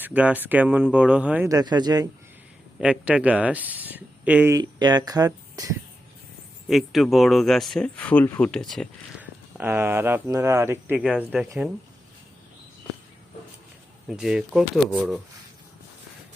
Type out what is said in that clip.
গাছ কেমন বড় হয় দেখা যায়। একটা গাছ এই এক হাত একটু বড় গাছে ফুল ফুটেছে। আর আপনারা আরেকটি গাছ দেখেন যে কত বড়।